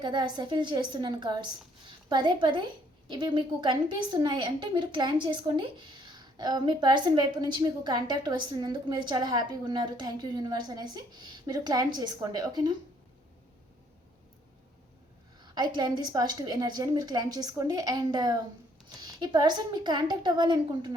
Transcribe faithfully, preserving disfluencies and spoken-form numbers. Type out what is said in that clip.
కదా, షఫుల్ చేస్తున్నాను కార్డ్స్ పదే పదే. ఇవి మీకు కనిపిస్తున్నాయి అంటే మీరు క్లైమ్ చేసుకోండి. మీ పర్సన్ వైపు నుంచి మీకు కాంటాక్ట్ వస్తున్నందుకు మీరు చాలా హ్యాపీగా ఉన్నారు, thank you universe అనేసి మీరు క్లైమ్ చేసుకోండి, ఓకేనా? I claim this positive energy అని మీరు క్లైమ్ చేసుకోండి. అండ్ ఈ పర్సన్ మీకు కాంటాక్ట్ అవ్వాలి అనుకుంటున్నారు.